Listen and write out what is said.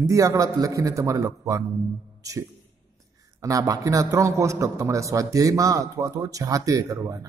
હિન્દી આંકડા લખીને તમારે લખવાનું છે. અને આ બાકીના ત્રણ કોષ્ટક તમારે સ્વાધ્યાયમાં અથવા તો જાતે કરવાના.